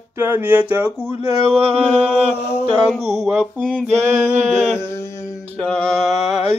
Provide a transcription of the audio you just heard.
Taniacha kulewa tangu wafunge. Try.